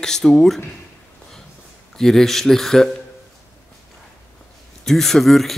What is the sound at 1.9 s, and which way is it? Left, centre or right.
Speech, centre.